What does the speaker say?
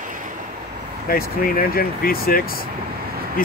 Nice clean engine, V6.